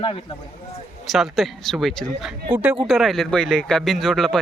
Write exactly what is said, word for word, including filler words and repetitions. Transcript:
चालतंय, शुभेच्छा तुम्हाला. कुठे कुठे राहिलेत बैल का बिनजोडला?